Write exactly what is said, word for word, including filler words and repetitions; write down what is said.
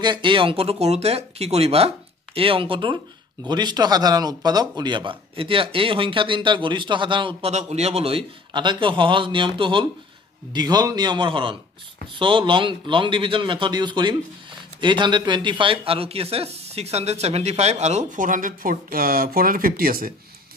এই অংকটো কৰোঁতে কি কৰিবা? এই অংকটোৰ গৰিষ্ঠ সাধাৰণ উৎপাদক উলিয়াবা। এতিয়া এই সংখ্যা তিনিটাৰ গৰিষ্ঠ সাধাৰণ উৎপাদক উলিয়াবলৈ আটাইতকৈ সহজ নিয়মটো হ'ল দীঘল নিয়মৰ হৰণ। So long long division method use কৰিম। Eight hundred twenty five আৰু কি আছে? Six hundred seventy five আৰু four hundred four four hundred fifty আছে।